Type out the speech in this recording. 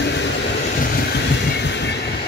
(no speech)